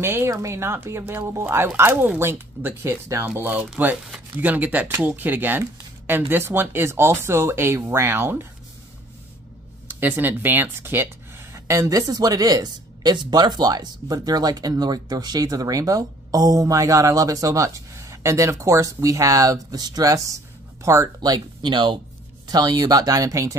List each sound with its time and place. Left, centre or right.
0.0 s a woman's voice: right
3.3 s speech: right
9.8 s speech: right
12.1 s a woman's voice: right
21.3 s speech: right
22.5 s speech: right